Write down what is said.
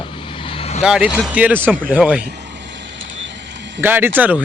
गाडीतलं तेल संपलं. हो, काही गाडी चालू.